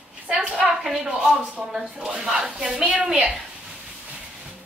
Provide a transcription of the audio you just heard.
Sen så ökar ni då avståndet från marken mer och mer.